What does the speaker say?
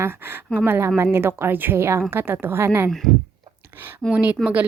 Nga malaman ni Doc RJ ang katotohanan. Ngunit magaling